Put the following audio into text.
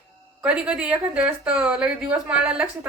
कधी कधी एखाद्या वेळेस तर लगेच दिवस माळा लक्षात.